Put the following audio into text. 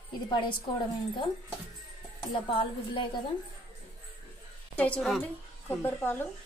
ఇది పడేసుకోవడం. ఇంకా ఇలా పాలు మిగిలాయి కదా, చూడండి కొబ్బరి పాలు.